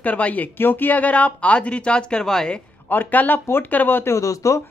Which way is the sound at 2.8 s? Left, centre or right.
Left.